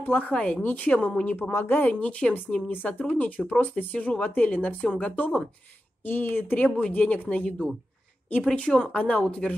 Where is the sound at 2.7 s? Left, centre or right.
Left.